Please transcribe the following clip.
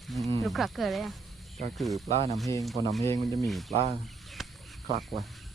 ลูกคลักเกิดเลยอ่ะ ก็คือปลาน้ำเฮงพอน้ำเฮงมันจะมีปลา คลักไว้